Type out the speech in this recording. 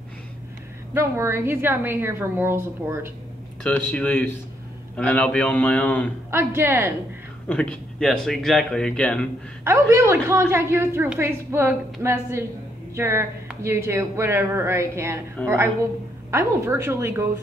Don't worry, he's got me here for moral support. Till she leaves, and then I'll be on my own. Again. Yes, exactly, again. I will be able to contact you through Facebook, Messenger, YouTube, whatever I can. Or I will virtually go